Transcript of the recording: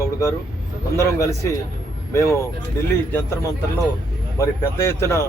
గౌడ్ గారు అందరం కలిసి మేము ఢిల్లీ జంతర్ మంతర్లో మరి పెద్ద ఎత్తున.